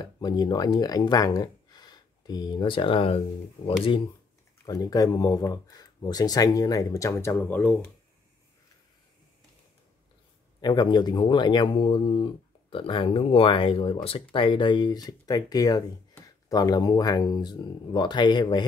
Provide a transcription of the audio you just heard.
Mà nhìn nó như ánh vàng ấy thì nó sẽ là vỏ zin. Còn những cây mà màu xanh xanh như thế này thì 100% là vỏ lô. Em gặp nhiều tình huống là anh em mua tận hàng nước ngoài rồi bỏ xách tay đây xách tay kia thì toàn là mua hàng vỏ thay hay về.